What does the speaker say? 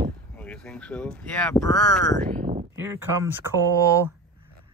Oh, you think so? Yeah, brr. Here comes Cole.